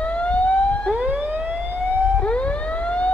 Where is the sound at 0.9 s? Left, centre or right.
Right.